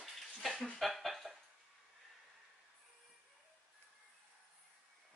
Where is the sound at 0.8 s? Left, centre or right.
Centre.